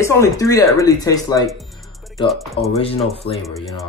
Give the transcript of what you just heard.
It's only 3 that really taste like the original flavor, you know.